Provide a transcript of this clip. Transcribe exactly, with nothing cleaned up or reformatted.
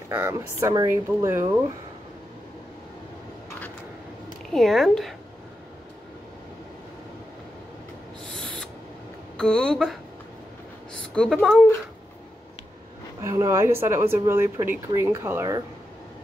Um, summery blue. And Scoob, Scoobamong? I don't know, I just thought it was a really pretty green color.